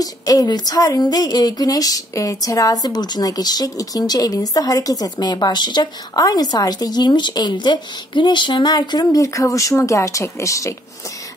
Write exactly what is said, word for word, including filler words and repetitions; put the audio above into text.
Eylül tarihinde Güneş Terazi burcuna geçecek. İkinci evinizde hareket etmeye başlayacak. Aynı tarihte yirmi üç Eylül'de Güneş ve Merkür'ün bir kavuşumu gerçekleşecek.